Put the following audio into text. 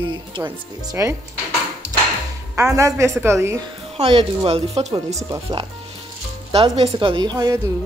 Joint space, right? And that's basically how you do, well, the foot will be super flat. That's basically how you do.